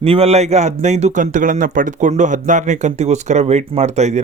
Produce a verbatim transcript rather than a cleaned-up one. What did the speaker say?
ನೀವೆಲ್ಲ ಈಗ ಹದಿನೈದು ಕಂತುಗಳನ್ನು ಪಡೆದುಕೊಂಡು ಹದಿನಾರನೇ ಕಂತಿಗೋಸ್ಕರ ವೆಯ್ಟ್ ಮಾಡ್ತಾ ಇದ್ದೀರಾ.